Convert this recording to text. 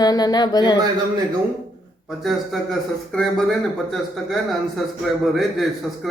ના ના બધા. એમાંય તમને કહું, 50% સબસ્ક્રાઈબર હે ને 50% ને અનસબસ્ક્રાઈબર હે, જે સબસ્ક્રાઈબર.